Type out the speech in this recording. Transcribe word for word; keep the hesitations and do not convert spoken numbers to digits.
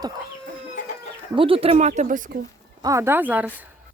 Буду тримати без ку. А, да, зараз.